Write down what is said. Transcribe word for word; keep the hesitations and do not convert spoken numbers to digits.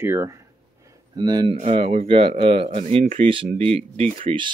Here. And then uh, we've got uh, an increase and de decrease.